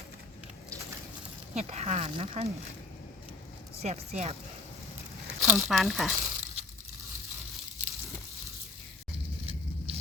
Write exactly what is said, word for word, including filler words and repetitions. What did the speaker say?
เห็ดถ่านนะคะเนี่ย เสียบเสียบ ทำฟานค่ะ